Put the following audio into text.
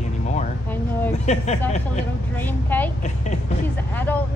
Anymore. I know, she's such a little dream cake. She's adult.